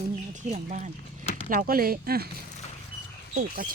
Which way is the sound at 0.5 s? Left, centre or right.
Right.